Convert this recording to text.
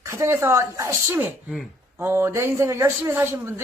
가정에서 열심히 내 인생을 열심히 사신 분들.